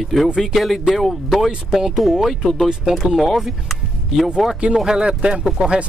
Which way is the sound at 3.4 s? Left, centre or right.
Centre.